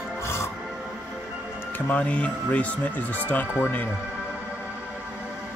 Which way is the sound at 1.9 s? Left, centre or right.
Left.